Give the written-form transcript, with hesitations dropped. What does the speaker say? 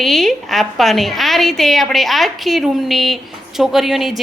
આપવાની. આ રીતે આપણે આખી રૂમની છોકરીઓની જે.